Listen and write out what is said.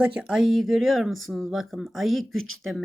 Buradaki ayıyı görüyor musunuz? Bakın ayı güç demek.